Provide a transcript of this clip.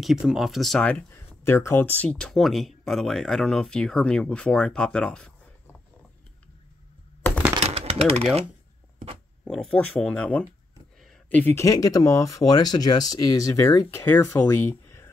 Keep them off to the side. They're called C20, by the way. I don't know if you heard me before I popped it off. There we go. A little forceful on that one. If you can't get them off, what I suggest is very carefully